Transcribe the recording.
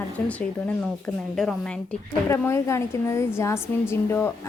അർജുൻ ശ്രീതുവിനെ നോക്കുന്നുണ്ട് റൊമാൻറ്റിക്. പ്രൊമോയിൽ കാണിക്കുന്നത് ജാസ്മിൻ ജിൻഡോ.